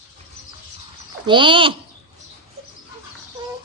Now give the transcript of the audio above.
Nih.